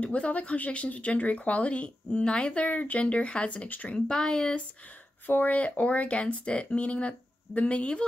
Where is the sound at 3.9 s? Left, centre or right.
Centre.